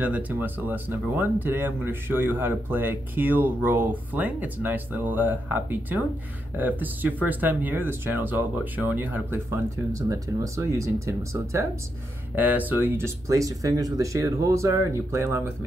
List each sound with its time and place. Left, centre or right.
0.0 s speech: centre